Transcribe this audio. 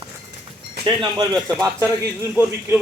সেই নাম্বার বাচ্চা, বাচ্চারা কিছুদিন পর বিক্রি হবে।